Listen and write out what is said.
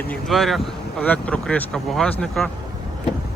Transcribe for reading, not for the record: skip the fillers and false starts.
Задніх дверях, електрокришка багажника.